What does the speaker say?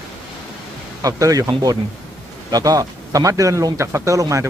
เคาน์เตอร์อยู่ข้างบน แล้วก็สามารถเดินลงจากเคาน์เตอร์ลงมา